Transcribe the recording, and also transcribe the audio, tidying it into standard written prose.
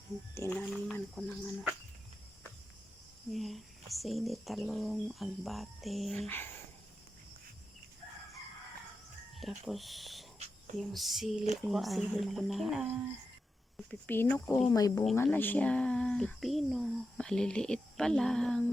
Tinaniman ko ng ano. Yan. Sili, talong, agbate. Tapos, yung sili ko, yung sili ko na. Pipino ko, may bunga na siya. Pipino. Maliliit pa lang.